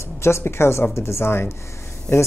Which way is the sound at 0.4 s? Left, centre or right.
Left.